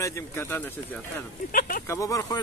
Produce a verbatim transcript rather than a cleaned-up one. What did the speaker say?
ندیم کتا نوش جان. خیلی. کباب رو.